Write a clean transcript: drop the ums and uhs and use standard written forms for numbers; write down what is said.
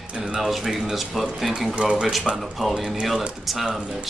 And then I was reading this book, Think and Grow Rich by Napoleon Hill at the time, that